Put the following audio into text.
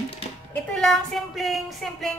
Ito lang, simpleng, simpleng.